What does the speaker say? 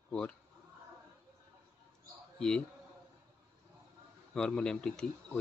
और ये normal empty थी।